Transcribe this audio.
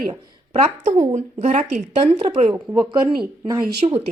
प्राप्त होऊन घरातील तंत्रप्रयोग व करणी नाहीशी होते.